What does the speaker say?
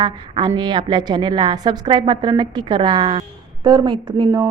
आणि आपल्या चॅनेलला सबस्क्राईब मात्र नक्की करा. तर मैत्रिणींनो.